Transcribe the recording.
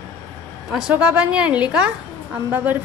अशोकाबांनी आणली का आंबा बर्फी?